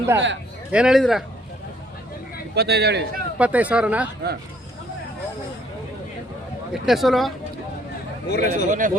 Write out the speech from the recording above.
ಏನು ಹೇಳಿದ್ರ? 25 ಹೇಳಿ. 25,000ನಾ? ಎಷ್ಟನೇ ಸೋಲು? ಮೂರನೇ.